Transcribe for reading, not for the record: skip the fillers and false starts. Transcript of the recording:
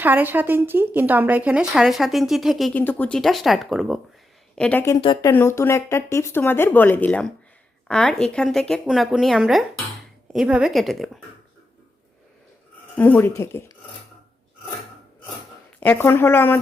7.5 ইঞ্চি, কিন্তু আমরা এখানে 7.5 ইঞ্চি থেকেই কিন্তু কুচিটা স্টার্ট করব। এটা কিন্তু একটা নতুন একটা টিপস তোমাদের বলে দিলাম। আর এখান থেকে কোনাকুনি আমরা এইভাবে কেটে দেব মুহুরি থেকে। এখন হলো আমাদের।